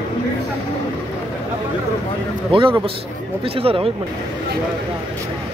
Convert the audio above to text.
हो गया बस, मैं पीछे जा रहा हूँ एक मिनट।